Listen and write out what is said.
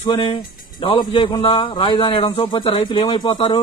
Develop చేయకుండా రాజధాని ఎడంచోపోతే రైతులు ఏమైపోతారు?